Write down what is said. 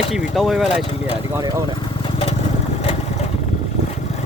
ရှိပြီ သုံးဘီးပဲ လိုက်စီးနေတာ ဒီကောင်တွေအုပ်နဲ့။